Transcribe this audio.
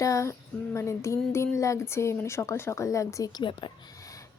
মানে দিন দিন লাগছে, মানে সকাল সকাল লাগছে, কী ব্যাপার?